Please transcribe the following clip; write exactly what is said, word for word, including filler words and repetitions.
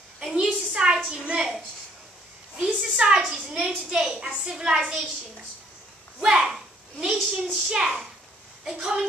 A new society emerged. These societies are known today as civilizations, where nations share a common